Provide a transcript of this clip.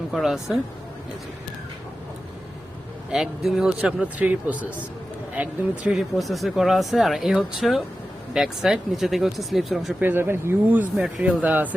করা আছে। একদমই হচ্ছে আপনার 3D process, একদমই 3D প্রসেসে করা আছে। আর এই হচ্ছে ব্যাক সাইড, নিচে থেকে হচ্ছে স্লিভসের অংশ পেয়ে যাবেন। হিউজ ম্যাটেরিয়াল দেওয়া আছে।